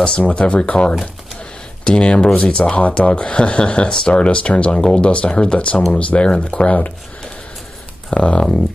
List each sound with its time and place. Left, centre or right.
0.4 s speech: left
4.7 s speech: centre
5.0 s speech: left
8.1 s speech: left